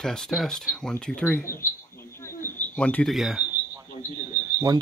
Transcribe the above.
Test, test. 1, 2, 3. 1, 2, 3, yeah. 1.